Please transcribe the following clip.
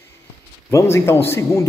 Vamos então ao segundo.